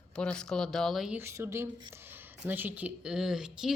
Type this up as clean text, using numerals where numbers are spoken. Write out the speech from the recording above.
Порозкладала їх сюди. Значить, ті,